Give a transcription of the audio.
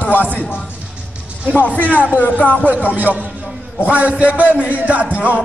Wá sí. Un gbɔn fínɛ́ bó kan xwé tɔn byɔ́. Ohan e se gbé mi ja din ɔ́.